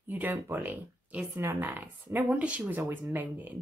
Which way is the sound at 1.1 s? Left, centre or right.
Right.